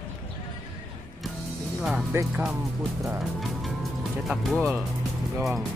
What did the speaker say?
Inilah Beckham Putra cetak gol ke gawang.